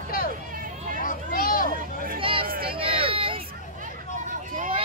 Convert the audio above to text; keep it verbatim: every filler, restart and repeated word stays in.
Go. Go, Stingers! Two.